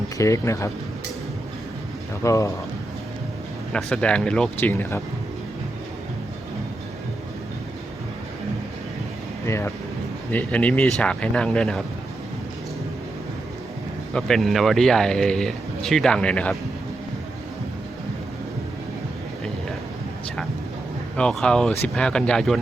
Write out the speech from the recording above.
เค้กนะครับ แล้วก็ นักแสดงในโลกจริงนะครับ นี่ครับนี่อันนี้มีฉากให้นั่งด้วยนะครับ ก็เป็นนวนิยาย ชื่อดังเลยนะครับ นี่นะฉาก ก็เข้า 15 กันยายน